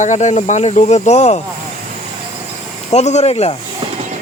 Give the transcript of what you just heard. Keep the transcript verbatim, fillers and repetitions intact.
টাকাটা এনে বানে ডুবে তো। কত করে এগুলা?